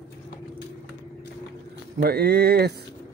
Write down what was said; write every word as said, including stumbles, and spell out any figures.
Mais.